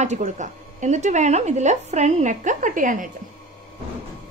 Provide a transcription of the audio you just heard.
മാറ്റി കൊടുക്കുക. എന്നിട്ട് വേണം ഇതിൽ front neck cut ചെയ്യാനായിട്ട്.